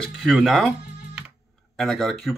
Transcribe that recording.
Queue now, and I got a queue.